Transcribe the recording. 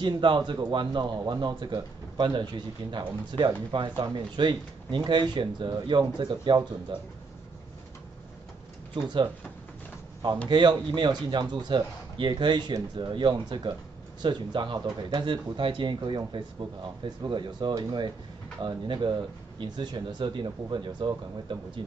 进到这个 OneNote 这个翻转学习平台，我们资料已经放在上面，所以您可以选择用这个标准的注册。好，你可以用 email 信箱注册，也可以选择用这个社群账号都可以，但是不太建议各位用 Facebook 啊，Facebook 有时候因为你那个隐私权的设定的部分，有时候可能会登不进。